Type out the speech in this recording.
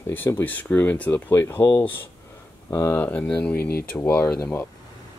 They simply screw into the plate holes, and then we need to wire them up.